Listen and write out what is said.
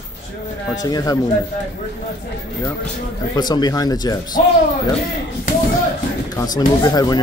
Punching and head movement. Yep. And put some behind the jabs. Yep. Constantly move your head when you're